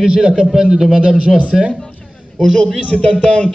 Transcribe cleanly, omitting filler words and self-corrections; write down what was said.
Dirigé la campagne de Madame Joassin. Aujourd'hui, c'est en tant